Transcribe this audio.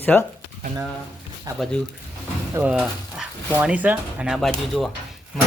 છે અને આ બાજુ પાણી છે અને આ બાજુ જુઓ.